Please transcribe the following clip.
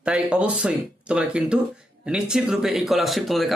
তাই অবশ্যই তোমরা কিন্তু নিশ্চিত রূপে এই স্কলারশিপ তোমাদের।